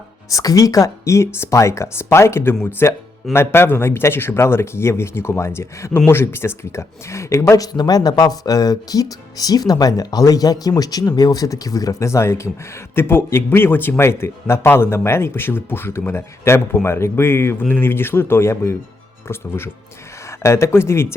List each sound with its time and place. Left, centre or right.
0.3 s speech: left
7.5 s speech: left